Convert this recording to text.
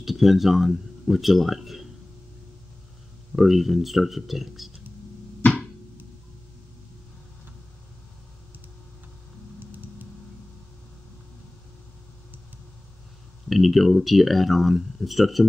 Depends on what you like, or even structured text. Then you go over to your add-on instruction.